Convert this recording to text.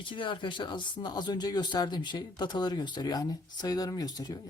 2'de arkadaşlar, aslında az önce gösterdiğim şey, dataları gösteriyor. Yani sayılarımı gösteriyor.